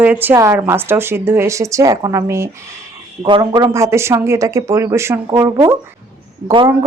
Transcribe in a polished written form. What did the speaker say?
হয়েছে আর মাছটাও সিদ্ধ হয়ে এসেছে। এখন আমি গরম গরম ভাতের সঙ্গে এটাকে পরিবেশন করব। গরম।